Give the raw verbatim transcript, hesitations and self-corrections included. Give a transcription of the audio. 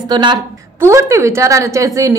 పూర్తి విచారణ చేసి.